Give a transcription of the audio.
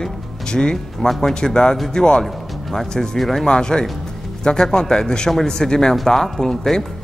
De uma quantidade de óleo, né, que vocês viram a imagem aí. Então o que acontece? Deixamos ele sedimentar por um tempo.